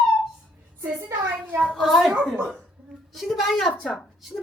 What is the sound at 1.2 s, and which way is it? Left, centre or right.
Speech, right.